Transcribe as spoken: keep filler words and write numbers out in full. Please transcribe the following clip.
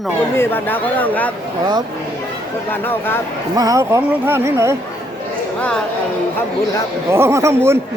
บุญมีบ้านดาวเขาต้องครับ ครับ คนบ้านเฮาครับ มาหาของลงท่านที่ไหน มาทำบุญครับ อ๋อมาทำบุญ